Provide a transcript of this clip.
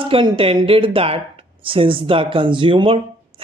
Contended that since the consumer